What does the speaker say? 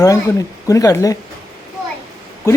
Drawing कुणी कुणी काढले? होय. कुणी?